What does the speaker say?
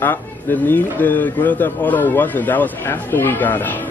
The Grand Theft Auto wasn't. That was after we got out.